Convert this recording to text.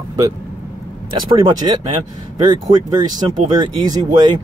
But that's pretty much it, man. Very quick, very simple, very easy way.